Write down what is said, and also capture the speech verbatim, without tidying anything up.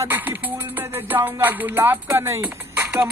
दिखी फूल में दे जाऊंगा गुलाब का नहीं।